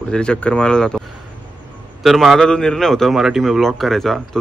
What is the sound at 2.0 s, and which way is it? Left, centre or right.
A man's voice, centre.